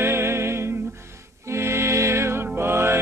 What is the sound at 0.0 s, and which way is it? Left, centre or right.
Music, right.